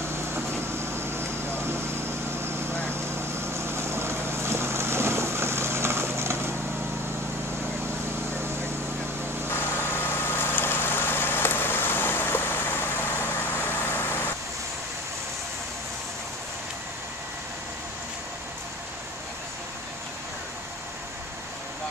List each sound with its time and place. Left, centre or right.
0.1 s air conditioning: right
1.6 s vehicle: right
9.5 s vehicle: left